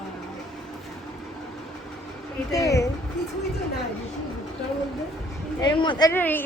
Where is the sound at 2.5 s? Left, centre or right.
Centre.